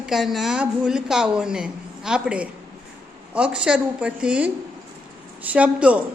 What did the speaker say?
ભૂલકાઓને આપણે અક્ષર ઉપરથી શબ્દો.